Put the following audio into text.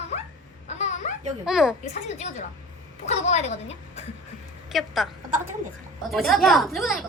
마마 마마. 여기. 어머. 이거 사진도 찍어주라. 포카도 뽑아야 되거든요. 귀엽다. 따로 찍으면 되지. 내가 들고 다닐.